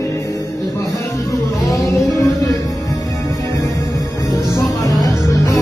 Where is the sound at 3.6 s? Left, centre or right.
Left.